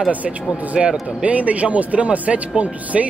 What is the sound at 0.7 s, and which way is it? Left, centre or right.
Speech, right.